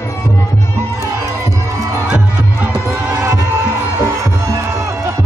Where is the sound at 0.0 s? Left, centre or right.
Left.